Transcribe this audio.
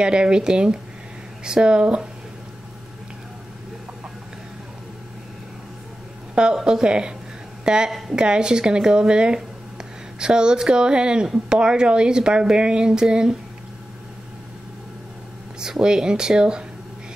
Out everything. So, oh, okay. That guy's just gonna go over there. So let's go ahead and barge all these barbarians in. Let's wait until